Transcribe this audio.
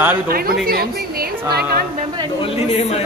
Are with opening names. Opening names, but I can't remember any. The only name I